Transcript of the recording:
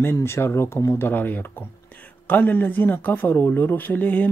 من شركم وضراريركم. قال الذين كفروا لرسلهم.